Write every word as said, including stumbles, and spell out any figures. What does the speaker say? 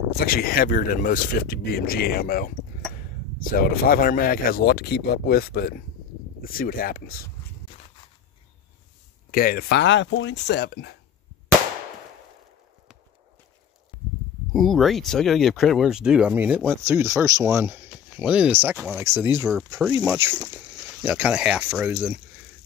It's actually heavier than most fifty B M G ammo. So the five hundred mag has a lot to keep up with, but let's see what happens. Okay, the five point seven. Ooh, right, so I gotta give credit where it's due. I mean, it went through the first one, went into the second one. Like I said, these were pretty much, you know, kinda half frozen.